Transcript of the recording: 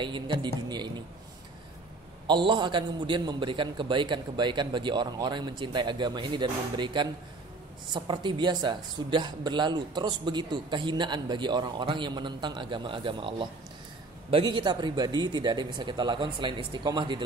Inginkan di dunia ini. Allah akan kemudian memberikan kebaikan-kebaikan bagi orang-orang yang mencintai agama ini dan memberikan seperti biasa, sudah berlalu, terus begitu, kehinaan bagi orang-orang yang menentang agama-agama Allah. Bagi kita pribadi, tidak ada yang bisa kita lakukan selain istiqomah di